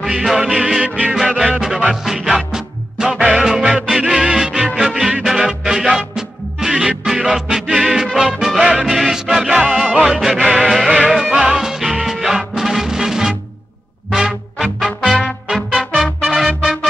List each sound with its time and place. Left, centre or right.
0.0 s music: centre
0.8 s music: right
1.1 s music: centre
14.8 s music: centre